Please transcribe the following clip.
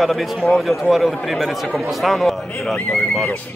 Kada bismo ovdje otvorili primjerice kompostanu. Grad Novi Marof.